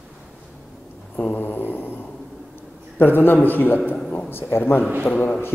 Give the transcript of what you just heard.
Perdóname, jilata, ¿no? O sea, hermano, perdóname.